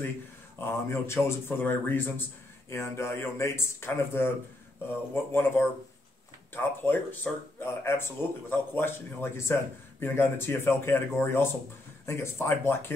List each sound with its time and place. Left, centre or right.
0.6 s a man's voice: left